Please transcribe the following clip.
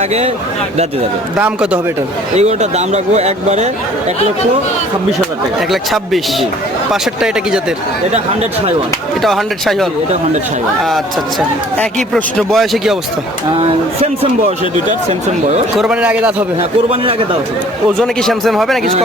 আগে দাঁতে যাবে। দাম কত হবে এটার? এই গরুটার দাম রাখবো একবারে 1,26,000 টাকা। 1,26,000। পাশেরটা এটা কি জাতের? এটা 100 সাইওয়াল। এটা 100 সাইওয়াল। এটা 100 সাইওয়াল। আচ্ছা আচ্ছা, একই প্রশ্ন, বয়সে কি অবস্থা? সেম সেম বয়স, এই দুইটার সেম সেম বয়স। কোরবানির আগে দাঁত হবে? হ্যাঁ, কোরবানির আগে দাঁত হবে। ওজনে কি সেম সেম হবে না কিছু?